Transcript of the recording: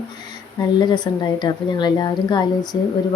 നല്ല രസമുണ്ടായിട്ട്. അപ്പോൾ ഞങ്ങളെല്ലാവരും കാല് വെച്ച് ഒരു.